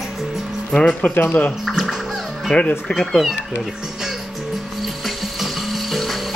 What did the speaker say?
Remember, put down the... There it is. Pick up the... There it is.